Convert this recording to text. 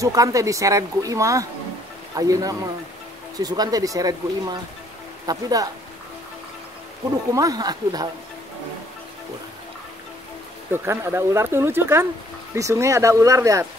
Sukan teh diseret ku imah. Ayeuna mah. Susukan teh diseret ku imah. Tapi da kudu kumaha atuh dah. Tuh kan ada ular tuh, lucu kan? Di sungai ada ular, lihat.